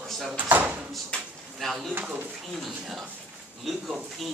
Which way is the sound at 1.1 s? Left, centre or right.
Centre.